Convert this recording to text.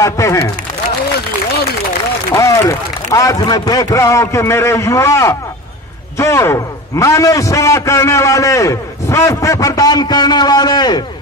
आते हैं। और आज मैं देख रहा हूं कि मेरे युवा जो मानव सेवा करने वाले, स्वास्थ्य प्रदान करने वाले,